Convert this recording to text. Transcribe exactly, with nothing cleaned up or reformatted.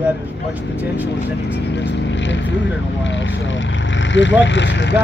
Got as much potential as any team that's been through here in a while. So good luck this year.